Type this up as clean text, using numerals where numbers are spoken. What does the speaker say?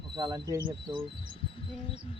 ఒకవేళ అంటే ఏం చెప్తావు? దేవుడు.